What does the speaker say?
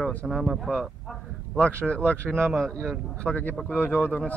Sa nama, pa lakše i nama, jer svaka ekipa koja dođe ovde, ona se